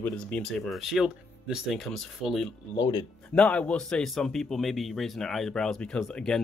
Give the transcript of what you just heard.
With his beam saber or shield, this thing comes fully loaded. Now, I will say some people may be raising their eyebrows because, again,